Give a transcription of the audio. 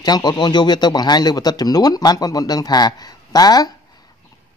ចឹងបងប្អូនយកវាទៅបង្ហាញលើបន្ទាត់ចំនួនបានបងប្អូនដឹងថាតើ។